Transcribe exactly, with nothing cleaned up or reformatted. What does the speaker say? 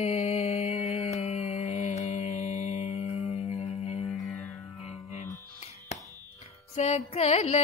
ಸಕಲ.